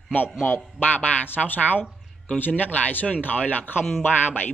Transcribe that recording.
113366. Cường xin nhắc lại số điện thoại là 0374.